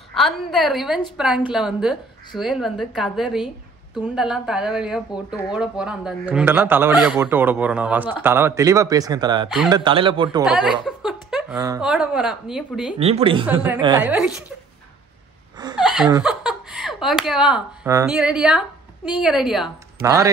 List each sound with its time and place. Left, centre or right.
0.1 s a woman's voice: centre
10.4 s a woman's voice: centre
13.0 s speech: centre
15.8 s speech: centre